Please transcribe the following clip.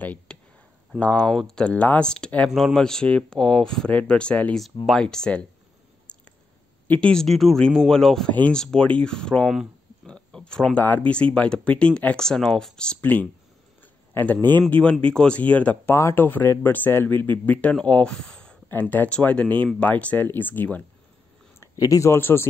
Right. Now the last abnormal shape of red blood cell is bite cell. It is due to removal of Heinz body from the RBC by the pitting action of spleen. And the name given because here the part of red blood cell will be bitten off, and that's why the name bite cell is given. It is also seen